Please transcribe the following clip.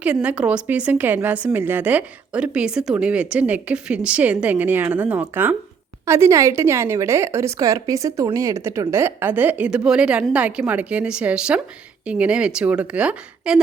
ഇന്ന് ക്രോസ് പീസും ക്യാൻവാസും ഇല്ലാതെ ഒരു പീസ് തുണി വെച്ച് നെക്ക് ഫിനിഷ് ചെയ്യുന്നത് എങ്ങനെയാണെന്ന് നോക്കാം. അതിനായിട്ട് ഞാനിവിടെ ഒരു സ്ക്വയർ പീസ് തുണി എടുത്തിട്ടുണ്ട്. അത് ഇതുപോലെ രണ്ടാക്കി മടക്കിയതിന് ശേഷം ഇങ്ങനെ വെച്ച് കൊടുക്കുക.